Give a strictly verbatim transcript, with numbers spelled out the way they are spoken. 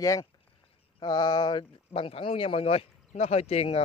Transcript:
Giang à, bằng phẳng luôn nha mọi người. Nó hơi chuyền.